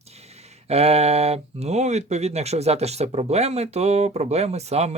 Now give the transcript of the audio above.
Ну, відповідно, якщо взяти, що це проблеми, то проблеми саме.